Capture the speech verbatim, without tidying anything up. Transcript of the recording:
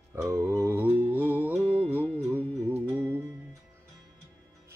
Oh.